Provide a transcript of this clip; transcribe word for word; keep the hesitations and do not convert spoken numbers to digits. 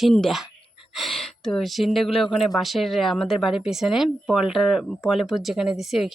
সিন্ডা। তো সিন্ডাগুলো ওখানে বাঁশের আমাদের বাড়ির পেছনে পলটার পলেপুর যেখানে দিছি ওই।